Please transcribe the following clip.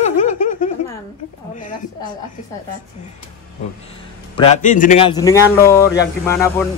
Tenan. Aku nek adus rajin. Berarti jenengan-jenengan, Lur, yang dimanapun.